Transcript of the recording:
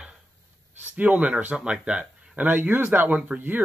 Steelman or something like that. And I used that one for years.